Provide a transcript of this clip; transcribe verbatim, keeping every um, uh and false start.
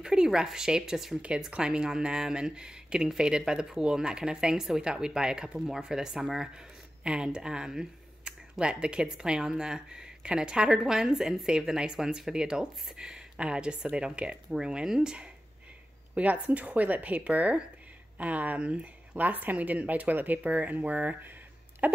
Pretty rough shape just from kids climbing on them and getting faded by the pool and that kind of thing. So we thought we'd buy a couple more for the summer and um, let the kids play on the kind of tattered ones and save the nice ones for the adults, uh, just so they don't get ruined. We got some toilet paper. Um, last time we didn't buy toilet paper and we're